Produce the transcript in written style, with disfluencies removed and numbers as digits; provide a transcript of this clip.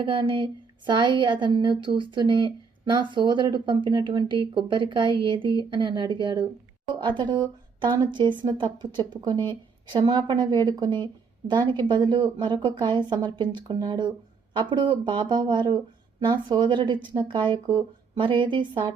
కానీ సాయి అతన్ని చూస్తూనే, నా సోదరుడు పంపినటువంటి కొబ్బరికాయ ఏది అని అడిగాడు. అతడు తాను చేసిన తప్పు చెప్పుకొని క్షమాపణ వేడుకొని దానికి బదులు మరొక కాయ సమర్పించుకున్నాడు. అప్పుడు బాబావారు, నా సోదరుడిచ్చిన కాయకు మరేది సాటి.